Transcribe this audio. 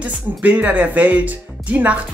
Bilder der Welt, die Nacht.